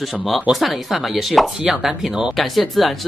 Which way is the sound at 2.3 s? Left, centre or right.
Centre.